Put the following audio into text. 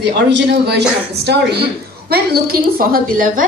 The original version of the story, went looking for her beloved.